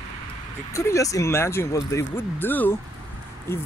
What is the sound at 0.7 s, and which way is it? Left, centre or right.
Speech, centre.